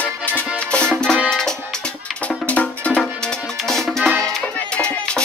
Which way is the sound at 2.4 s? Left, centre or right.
Centre.